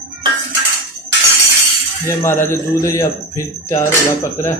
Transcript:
ये हमारा जो दूध है ये अब फिर तैयार हो रहा, पक रहा है।